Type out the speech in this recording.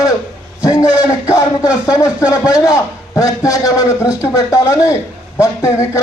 సింగరేణి కార్మికుల సమస్యల పైన ప్రత్యేకమైన దృష్టి పెట్టాలని భట్టి.